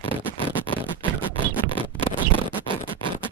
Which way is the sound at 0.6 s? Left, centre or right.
Right.